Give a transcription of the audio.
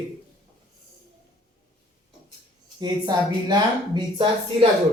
एचा बीला, बीचा सीला जोड.